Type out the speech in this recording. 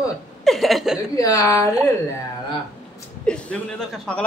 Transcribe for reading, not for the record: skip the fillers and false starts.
দেখি, আরে ল্যাড়া। দেখুন এদের সকালে।